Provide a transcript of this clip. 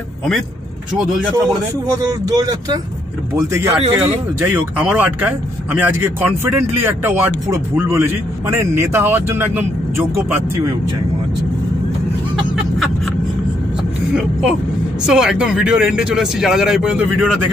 অমিত, শুভ দোলযাত্রা বলে দে। শুভ দোলযাত্রা। বলতে গিয়ে আটকে গেল, যাই হোক আমারও আটকায়। আমি আজকে কনফিডেন্টলি একটা ওয়ার্ড পুরো ভুল বলেছি, মানে নেতা হওয়ার জন্য একদম যোগ্য প্রার্থী হয়ে উঠছে আমি মনে হচ্ছে। সো একদম ভিডিওর এন্ডে চলে এসেছি। যারা যারা এই পর্যন্ত ভিডিওটা দেখে।